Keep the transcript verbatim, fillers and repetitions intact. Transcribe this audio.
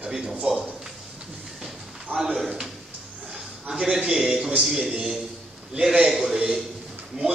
Capito? Forte. Allora, anche perché, come si vede, le regole